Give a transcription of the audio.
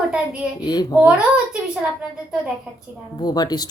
ওটা দিয়ে। বড় হচ্ছে বিশাল, আপনাদের তো দেখাচ্ছি। বোবা।